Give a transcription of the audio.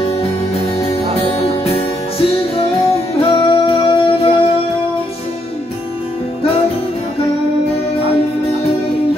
지금 한없이 달려가는데.